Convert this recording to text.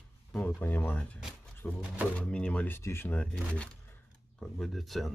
Ну, вы понимаете, чтобы было минималистично и как бы децентно.